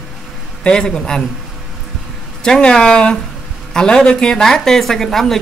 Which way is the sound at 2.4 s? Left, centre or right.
Centre.